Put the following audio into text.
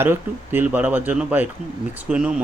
আরও একটু তেল বাড়াবার জন্য বা একটু মিক্স করে নেব।